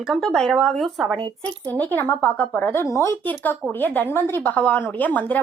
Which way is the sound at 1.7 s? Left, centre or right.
Left.